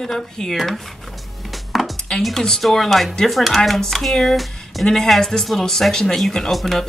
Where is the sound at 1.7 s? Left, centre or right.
Centre.